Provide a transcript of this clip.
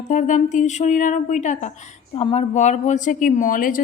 তার দাম 399 টাকা। তো আমার বর বলছে কি মলে।